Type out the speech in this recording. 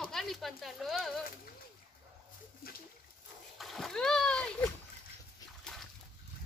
Mojar mi pantalón. ¡Ay!